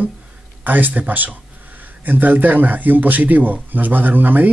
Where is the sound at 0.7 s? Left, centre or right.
Right.